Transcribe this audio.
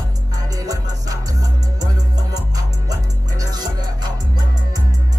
I did like my socks, running for my up, and I shoot that up.